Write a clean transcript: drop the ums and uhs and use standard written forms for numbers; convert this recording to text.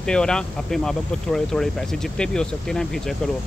हो ना, अपने माँ बाप को थोड़े थोड़े पैसे जितने भी हो सकते हैं ना भेजा करो।